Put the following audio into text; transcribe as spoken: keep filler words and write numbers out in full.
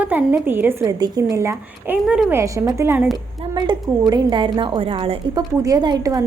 തന്നെ തീരെ ശ്രദ്ധിക്കുന്നില്ല എന്നൊരു വിഷമത്തിലാണ് നമ്മളുടെ കൂടെ ഉണ്ടായിരുന്ന ഒരാൾ ഇപ്പോൾ പുതിയതായിട്ട് വന്ന.